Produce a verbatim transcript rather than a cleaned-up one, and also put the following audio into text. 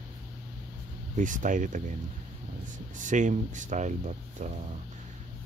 We style it again. Same style, but uh,